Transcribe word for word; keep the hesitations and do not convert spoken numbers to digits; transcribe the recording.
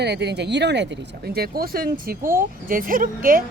애들이 이제 이런 애들이죠. 이제 꽃은 지고 이제 새롭게.